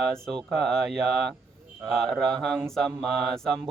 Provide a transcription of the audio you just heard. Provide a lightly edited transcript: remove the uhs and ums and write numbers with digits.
sukhāya. Arahaṃ sammāsambuddho.